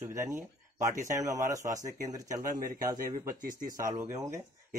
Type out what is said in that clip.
सुविधा नहीं है। पाटीसैंण में हमारा स्वास्थ्य केंद्र चल रहा है, मेरे ख्याल से अभी 25-30 साल हो गए होंगे।